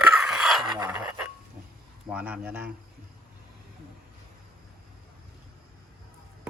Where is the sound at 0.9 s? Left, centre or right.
Centre.